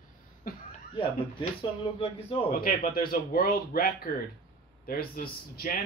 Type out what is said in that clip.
Yeah, but this one looks like it's over. Okay, but there's a world record. There's this Jan.